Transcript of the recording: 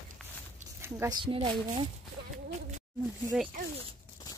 थांगासिनो दायो, मोनहैबाय।